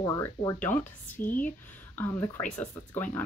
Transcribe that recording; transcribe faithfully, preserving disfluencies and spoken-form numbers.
Or, or don't see um, the crisis that's going on.